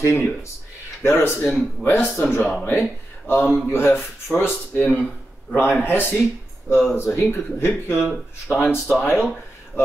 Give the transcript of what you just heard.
Continuous. Whereas in Western Germany, you have first in Rhine-Hesse the Hinkelstein style.